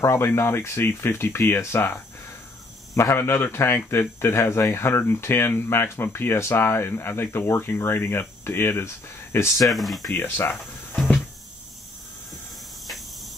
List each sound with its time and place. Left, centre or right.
0.0 s speech: left
9.7 s speech: centre
10.1 s speech: left
12.8 s cricket: centre